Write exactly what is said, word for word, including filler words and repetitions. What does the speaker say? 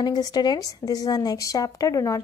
Morning students, this is our next chapter. Do not.